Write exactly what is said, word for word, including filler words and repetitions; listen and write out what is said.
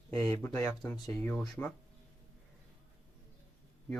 Ee, burada yaptığım şey yoğuşma.